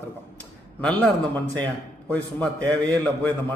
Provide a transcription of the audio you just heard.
நல்லா இருந்த மனுஷன் போய் சும்மா தேவையே இல்லை போய் இந்த.